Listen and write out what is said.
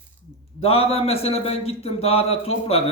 Dağda mesela ben gittim dağda topladım.